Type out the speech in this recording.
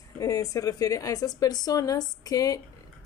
Se refiere a esas personas que